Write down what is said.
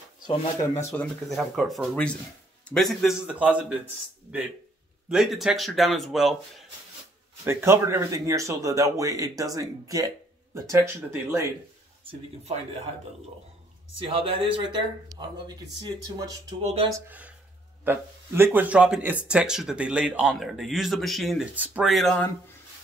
So I'm not going to mess with them because they have a cover for a reason. Basically, this is the closet. They laid the texture down as well. They covered everything here so that that way it doesn't get the texture that they laid. See if you can find it. I hide that little. See how that is right there? I don't know if you can see it too much, too well, guys. That liquid's dropping its texture that they laid on there. They use the machine, they spray it on.